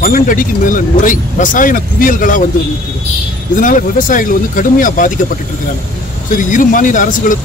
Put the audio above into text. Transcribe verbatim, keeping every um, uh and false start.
பன்னெண்டு அடிக்கு மேல நுரை ரசாயன குவியல்களாக வந்து வந்துட்டு. இதனால விவசாயிகள் வந்து கடுமையாக பாதிக்கப்பட்டு இருக்கிறாங்க. ஸோ இது இரு மாநில அரசுகளுக்கும்.